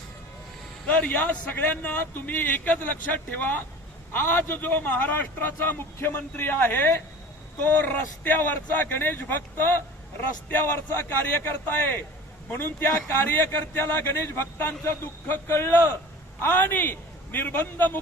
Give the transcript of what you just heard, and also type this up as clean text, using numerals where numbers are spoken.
तर या सगळ्यांना तुम्ही एकच लक्षात ठेवा, आज जो महाराष्ट्राचा मुख्यमंत्री आहे तो रस्त्यावरचा गणेश भक्त, रस्त्यावरचा कार्यकर्ता आहे. म्हणून त्या कार्यकर्त्याला गणेश भक्तांचं दुःख कळलं आणि निर्बंध.